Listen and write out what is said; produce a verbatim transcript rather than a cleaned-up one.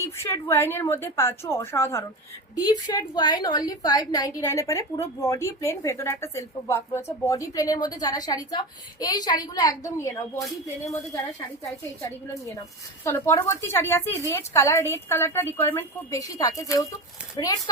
Deep shade ওয়াইনের মধ্যে পাচ্ছ অসাধারণ deep shade wine only five ninety নাইনে পারে। পুরো বডি প্লেন, ভেতরে একটা সেলফ ওয়ার্ক রয়েছে। বডি প্লেনের মধ্যে যারা শাড়ি চাও, এই শাড়িগুলো একদম নিয়ে নাও। বডি প্লেনের মধ্যে যারা শাড়ি চাইছো, এই শাড়িগুলো নিয়ে নাও। চলো, পরবর্তী শাড়ি আছে red colour. Red কালারটা রিকোয়ারমেন্ট খুব বেশি থাকে, যেহেতু রেড।